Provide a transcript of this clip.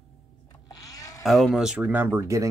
I almost remember getting